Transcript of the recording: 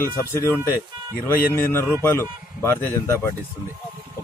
Subsidy ఉంటే 28.5 రూపాయలు Bharatiya Janata party ఇస్తుంది.